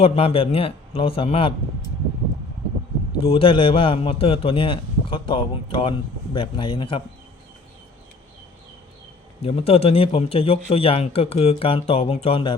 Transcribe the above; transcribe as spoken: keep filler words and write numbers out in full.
ลวดมาแบบนี้เราสามารถ ดูได้เลยว่ามอเตอร์ตัวนี้เขาต่อวงจรแบบไหนนะครับ เดี๋ยวมอเตอร์ตัวนี้ผมจะยกตัวอย่างก็คือการต่อวงจรแบบ